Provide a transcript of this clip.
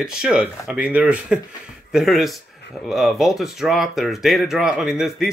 It should. I mean, there is voltage drop, there's data drop. I mean, these